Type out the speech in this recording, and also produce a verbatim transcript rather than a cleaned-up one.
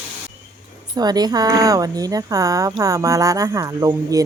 สวัสดีค่ะ วันนี้นะคะ พามาร้านอาหารลมเย็น